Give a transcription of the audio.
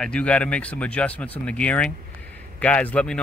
I do got to make some adjustments on the gearing. Guys, let me know.